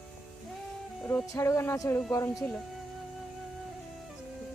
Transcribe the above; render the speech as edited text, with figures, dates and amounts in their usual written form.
রোদ ছাড়ুক আর না ছাড়ুক, গরম ছিল।